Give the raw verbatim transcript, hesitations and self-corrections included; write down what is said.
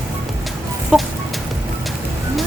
Pok.